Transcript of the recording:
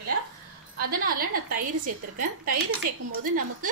அதனால் நான் தயிர் சேர்த்துருக்கேன். தயிர் சேர்க்கும்போது நமக்கு